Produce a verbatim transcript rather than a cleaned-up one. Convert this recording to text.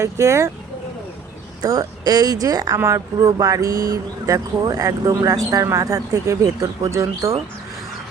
তো এই যে আমার পুরো বাড়ির দেখো, একদম রাস্তার মাথার থেকে ভেতর পর্যন্ত।